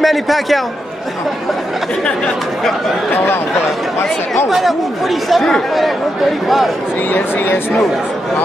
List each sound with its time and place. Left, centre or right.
0.0 s speech: centre
4.5 s speech: centre
7.1 s a woman's voice: left